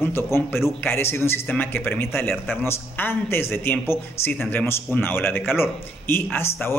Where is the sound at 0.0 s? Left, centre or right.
Left.